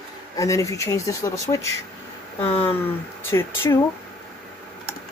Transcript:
And then if you change this little switch to 2,